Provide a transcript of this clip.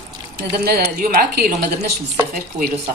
درنا اليوم مع كيلو، ما درناش بزاف، غير كويلو صافي.